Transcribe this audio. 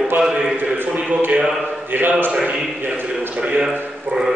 Padre telefónico que ha llegado hasta aquí y al que le gustaría por